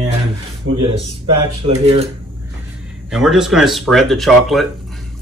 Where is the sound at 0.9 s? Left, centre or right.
Centre.